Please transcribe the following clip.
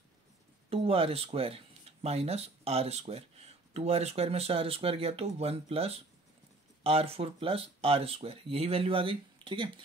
2r square minus r square, 2r square में से are square गया तो 1 plus r4 plus r square, यही वैल्यू आ गई, ठीक है।